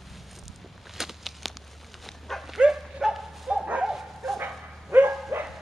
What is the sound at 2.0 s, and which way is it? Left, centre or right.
Dog, centre.